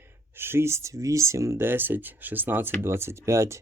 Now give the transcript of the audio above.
6, 8, 10, 16, 25.